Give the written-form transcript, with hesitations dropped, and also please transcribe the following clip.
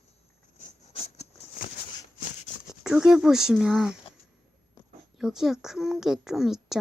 쪼개보시면 여기가 큰 게 좀 있죠.